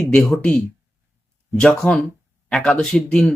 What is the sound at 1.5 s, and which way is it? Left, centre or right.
Speech, centre.